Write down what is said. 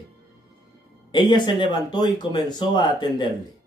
Ella se levantó y comenzó a atenderle.